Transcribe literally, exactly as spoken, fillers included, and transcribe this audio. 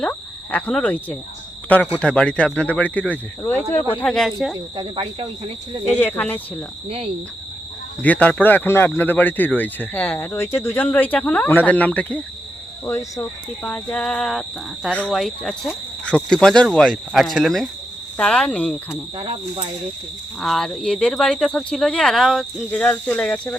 এখনো রয়েছে। তারা কোথায়? বাড়িতে, আপনাদের বাড়িতেই রয়েছে? রয়েছে, এবার কোথায় গেছে? তাদের বাড়িটা ওইখানে ছিল। এই যে এখানে ছিল। নেই। দিয়ে তারপরে এখনো আপনাদের বাড়িতেই রয়েছে? হ্যাঁ, রয়েছে, দুজন রয়েছে এখনো। ওনাদের নামটা কি? ওই শক্তি পাঁজা, তা- তার ওয়াইফ আছে। শক্তি পাঁজার ওয়াইফ আর ছেলে মেয়ে? তারা নেই এখানে। তারা বাইরে। আর এদের বাড়িতে সব ছিল যে, এরাও যে যার চলে গেছে।